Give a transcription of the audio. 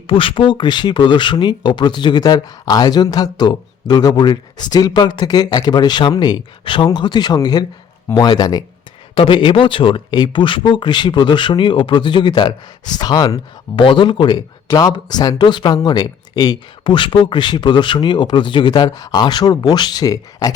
পুষ্প কৃষি প্রদর্শনী ও প্রতিযোগিতার আয়োজন থাকত দুর্গাপুরের স্টিল পার্ক থেকে একেবারে সামনেই সংহতি সংঘের ময়দানে। তবে এবছর এই পুষ্প কৃষি প্রদর্শনী ও প্রতিযোগিতার স্থান বদল করে ক্লাব স্যান্টোস প্রাঙ্গণে এই পুষ্প কৃষি প্রদর্শনী ও প্রতিযোগিতার আসর বসছে।